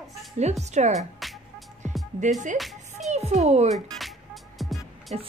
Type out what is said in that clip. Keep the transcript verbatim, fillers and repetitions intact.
Lobster. This is seafood. It's